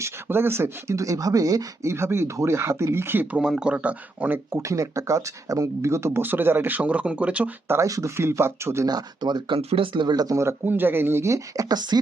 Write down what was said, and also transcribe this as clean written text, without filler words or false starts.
বোঝা গেছে? কিন্তু এইভাবেই ধরে হাতে লিখে প্রমাণ করাটা অনেক কঠিন একটা কাজ, এবং বিগত বছরে যারা এটা সংরক্ষণ করেছো তারাই শুধু ফিল পাচ্ছ যে না, তোমাদের কনফিডেন্স লেভেলটা তোমরা কোন জায়গায় নিয়ে গিয়ে একটা সিট।